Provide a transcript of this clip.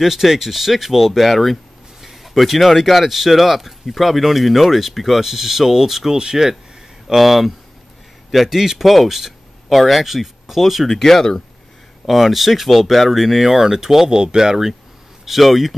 This takes a 6-volt battery, but you know, they got it set up. You probably don't even notice because this is so old school shit, that these posts are actually closer together on a 6-volt battery than they are on a 12-volt battery. So you can